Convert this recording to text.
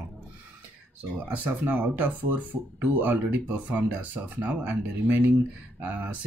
So as of now, out of 4, 2 already performed as of now, and the remaining